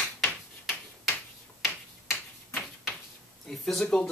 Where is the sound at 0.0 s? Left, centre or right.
Centre.